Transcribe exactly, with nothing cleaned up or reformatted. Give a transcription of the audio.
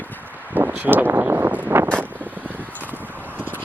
İçine de bakalım.